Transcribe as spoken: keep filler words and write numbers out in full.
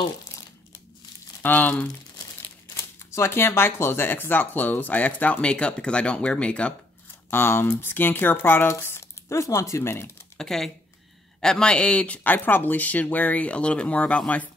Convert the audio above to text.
Um, so I can't buy clothes. That X's out clothes. I X'd out makeup because I don't wear makeup. Um, skincare products. There's one too many. Okay. At my age, I probably should worry a little bit more about my,